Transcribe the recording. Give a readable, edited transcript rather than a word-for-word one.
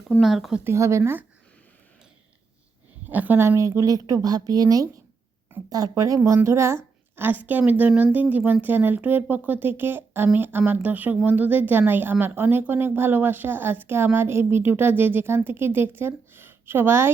কোনো আর ক্ষতি হবে না। এখন আমি এগুলি একটু ভাপিয়ে নেই। তারপরে বন্ধুরা, আজকে আমি দৈনন্দিন জীবন চ্যানেল 2 এর পক্ষ থেকে আমি আমার দর্শক বন্ধুদের জানাই আমার অনেক অনেক ভালোবাসা। আজকে আমার এই ভিডিওটা যে যেখান থেকে দেখছেন সবাই।